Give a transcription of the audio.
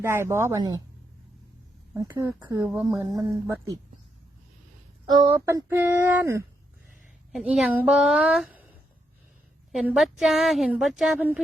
ได้บอบันนี้ มันคือว่าเหมือนมันบ่ติด โอ้เพื่อนๆเห็นอีหยังบอ เห็นบ่จ้า เห็นบ่จ้าเพื่อน